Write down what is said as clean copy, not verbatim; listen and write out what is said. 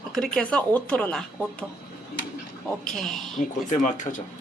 그렇게 해서 auto로 놔. Auto. 오케이. 그럼 그때 막 켜져.